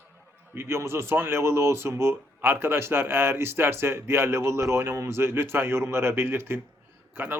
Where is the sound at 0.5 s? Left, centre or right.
Right.